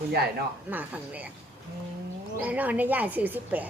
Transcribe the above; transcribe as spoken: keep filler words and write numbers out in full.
คุณยายเนาะ มาครั้งแรกแน่นอนในยายซื้อสิบแปด